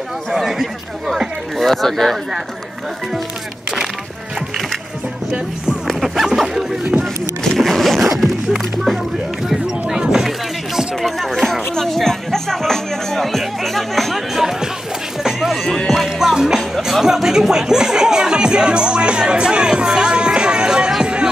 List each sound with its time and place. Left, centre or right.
0.3 s speech: centre
1.6 s speech: centre
5.9 s a sound: centre
6.8 s speech: right
7.5 s speech: centre
9.5 s music: centre
11.7 s speech: centre
15.2 s run: centre
16.1 s music: centre
16.7 s speech: centre